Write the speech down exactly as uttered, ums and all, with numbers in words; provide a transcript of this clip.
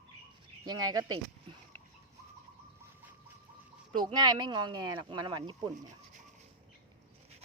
ยังไงก็ติด ปลูกง่ายไม่งอแงหรอกมันหวานญี่ปุ่นเนี่ย